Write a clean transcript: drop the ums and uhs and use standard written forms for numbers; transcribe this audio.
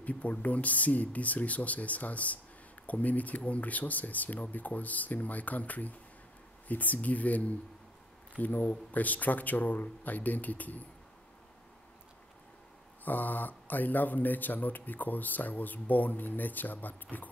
People don't see these resources as community-owned resources, you know, because in my country it's given, you know, a structural identity. I love nature not because I was born in nature, but because